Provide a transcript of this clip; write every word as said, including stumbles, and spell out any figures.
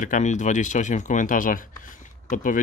Kamil dwadzieścia osiem w komentarzach podpowiedział.